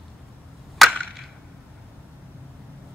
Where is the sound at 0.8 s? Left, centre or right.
Centre.